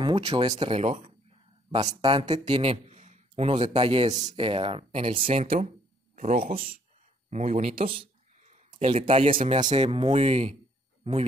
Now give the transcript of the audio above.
Mucho este reloj, bastante, tiene unos detalles en el centro, rojos, muy bonitos. El detalle se me hace muy, muy